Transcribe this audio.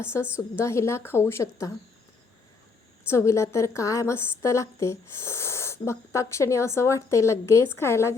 असं सुद्धा हिला खाऊ शकता. चवीला तर काय मस्त लागते, बघता क्षणी असं वाटतंय लगेच खायला.